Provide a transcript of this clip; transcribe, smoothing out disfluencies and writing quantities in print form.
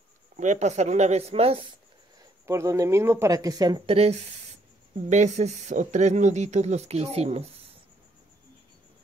Voy a pasar una vez más por donde mismo para que sean tres veces o tres nuditos los que hicimos.